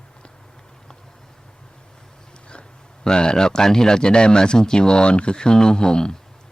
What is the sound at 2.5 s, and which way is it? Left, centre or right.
A man's voice, left.